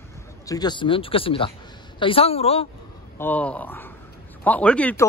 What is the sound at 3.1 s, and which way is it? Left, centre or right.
A man's voice, centre.